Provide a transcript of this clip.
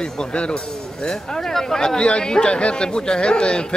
Limosneros, ¿eh? Aquí hay mucha gente enferma.